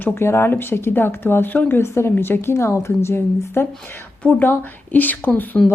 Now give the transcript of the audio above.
Çok yararlı bir şekilde aktivasyon gösteremeyecek. Yine 6. evinizde. Burada iş konusunda.